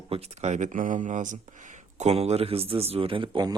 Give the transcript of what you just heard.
Vakit kaybetmemem lazım. Konuları hızlı hızlı öğrenip ondan